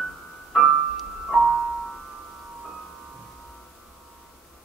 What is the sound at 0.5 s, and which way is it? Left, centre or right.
Piano, centre.